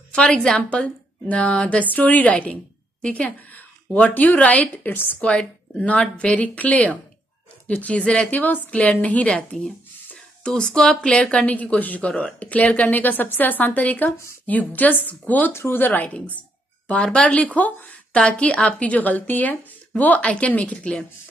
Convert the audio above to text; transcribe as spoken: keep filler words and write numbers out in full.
For example, the story writing, ठीक है, what you write it's quite not very clear. जो चीजें रहती है वो क्लियर नहीं रहती हैं, तो उसको आप क्लियर करने की कोशिश करो। क्लियर करने का सबसे आसान तरीका, you just go through the writings, बार बार लिखो ताकि आपकी जो गलती है वो I can make it clear.